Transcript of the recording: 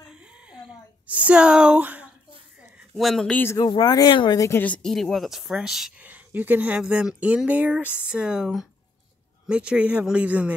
So when the leaves go rotten, or they can just eat it while it's fresh, you can have them in there. So make sure you have leaves in there.